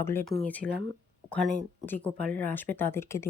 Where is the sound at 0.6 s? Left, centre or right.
Right.